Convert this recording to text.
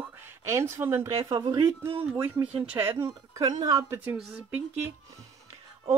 Eins von den drei Favoriten, wo ich mich entscheiden können habe, beziehungsweise Pinky.